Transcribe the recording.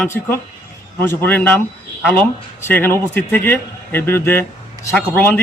শিক্ষক নৈশপুরের নাম আলম, সে এখানে উপস্থিত থেকে এর বিরুদ্ধে সাক্ষ্য প্রমাণ।